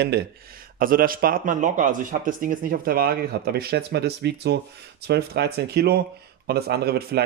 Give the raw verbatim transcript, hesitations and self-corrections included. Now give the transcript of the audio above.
Hände. Also da spart man locker. Also ich habe das Ding jetzt nicht auf der Waage gehabt, aber ich schätze mal, das wiegt so zwölf, dreizehn Kilo und das andere wird vielleicht